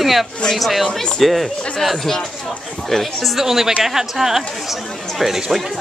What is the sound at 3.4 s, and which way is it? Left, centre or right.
Speech, centre.